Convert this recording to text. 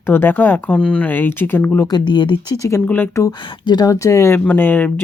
তো দেখো এখন এই চিকেনগুলোকে দিয়ে দিচ্ছি। চিকেনগুলো একটু যেটা হচ্ছে মানে।